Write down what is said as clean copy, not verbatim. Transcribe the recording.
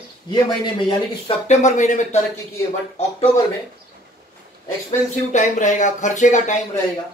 ये महीने में यानी कि सितंबर महीने में तरक्की की है, बट अक्टूबर में एक्सपेंसिव टाइम रहेगा, खर्चे का टाइम रहेगा।